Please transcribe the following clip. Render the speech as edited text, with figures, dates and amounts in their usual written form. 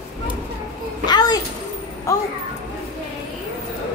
Allie! Oh.